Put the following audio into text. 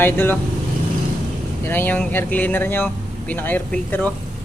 Idol oh. Yan yung air cleaner niya oh. Pinaka air filter oh.